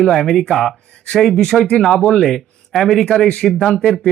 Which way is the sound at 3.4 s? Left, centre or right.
Centre.